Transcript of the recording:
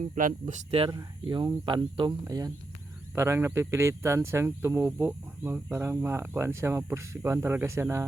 Plant booster, yung Phantom, ayan. Parang napipilitan siyang tumubo. Parang makuan siya, mapursuan talaga siya na.